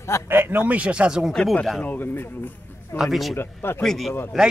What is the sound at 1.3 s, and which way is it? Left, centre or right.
Speech, centre.